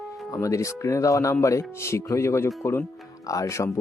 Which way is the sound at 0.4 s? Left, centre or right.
Left.